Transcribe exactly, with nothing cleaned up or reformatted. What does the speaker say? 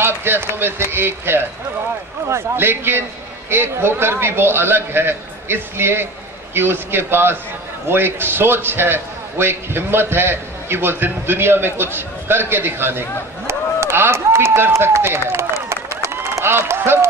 आप जैसों में से एक है, लेकिन एक होकर भी वो अलग है, इसलिए कि उसके पास वो एक सोच है, वो एक हिम्मत है कि वो दुनिया में कुछ करके दिखाने का। आप भी कर सकते हैं, आप सब।